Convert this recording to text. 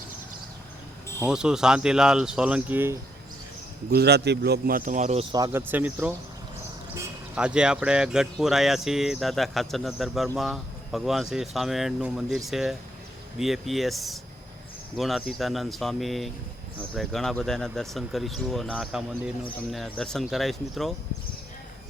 હું છું શાંતિલાલ સોલંકી, ગુજરાતી બ્લોગમાં તમારું સ્વાગત છે મિત્રો. આજે આપણે ગઢપુર આવ્યા છીએ દાદા ખાચરના દરબારમાં. ભગવાન શ્રી સ્વામિનારાયણનું મંદિર છે, બીએપીએસ ગુણાતીતાનંદ સ્વામી. આપણે ઘણા બધા એના દર્શન કરીશું અને આખા મંદિરનું તમને દર્શન કરાવીશ મિત્રો.